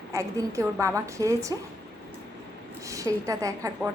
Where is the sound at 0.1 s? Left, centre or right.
Centre.